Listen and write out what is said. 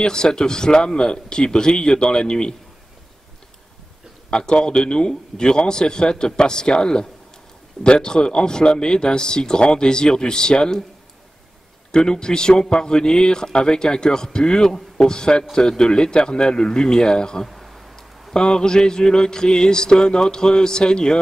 Cette flamme qui brille dans la nuit. Accorde-nous, durant ces fêtes pascales, d'être enflammés d'un si grand désir du ciel, que nous puissions parvenir avec un cœur pur aux fêtes de l'éternelle lumière. Par Jésus le Christ, notre Seigneur.